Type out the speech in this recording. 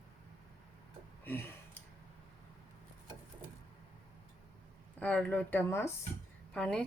আর লইট্টা মাছ পানি।